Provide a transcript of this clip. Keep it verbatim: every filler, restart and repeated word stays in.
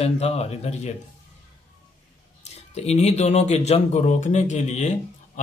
था और इधर ये थे। तो इन्हीं दोनों के जंग को रोकने के लिए।